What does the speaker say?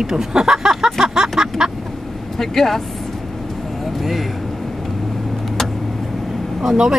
Keep them. I guess. Not me. Well, nobody.